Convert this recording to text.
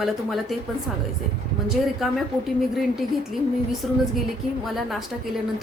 मला तुम्हाला ते पण सांगायचं आहे. म्हणजे रिकाम्या पोटी मी ग्रीन टी घेतली, मी विसरूनच गेले की मला नाश्ता केल्यानंतर.